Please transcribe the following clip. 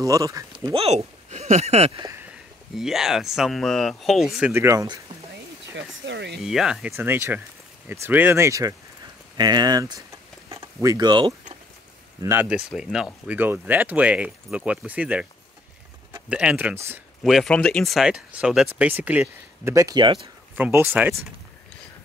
A lot of... Whoa! Yeah, some holes in the ground. Nature, sorry. Yeah, it's a nature. It's really nature. And we go not this way. No, we go that way. Look what we see there. The entrance. We are from the inside, so that's basically the backyard from both sides.